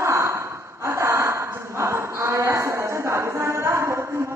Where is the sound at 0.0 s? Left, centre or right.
Right.